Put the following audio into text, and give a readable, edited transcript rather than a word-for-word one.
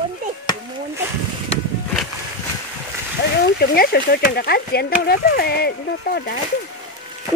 Chúng nhớ sổ sổ trường được ăn tiền đâu đó thôi, nó to đã chứ.